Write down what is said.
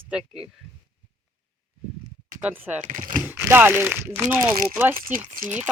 Таких консерв. Далі знову пластівці.